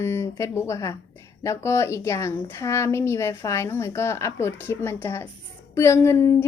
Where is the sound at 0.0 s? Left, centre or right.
Centre.